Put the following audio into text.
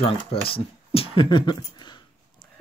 Drunk person.